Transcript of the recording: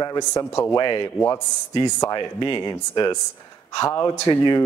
Very simple way, what DeSci means is how to